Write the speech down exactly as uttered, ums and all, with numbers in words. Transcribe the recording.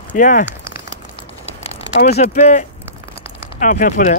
Yeah, I was a bit, how can I put it?